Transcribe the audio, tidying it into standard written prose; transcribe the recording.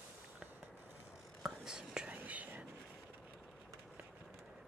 Concentration.